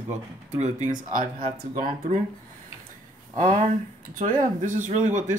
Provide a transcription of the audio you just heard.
Go through the things I've had to gone through. So yeah, this is really what this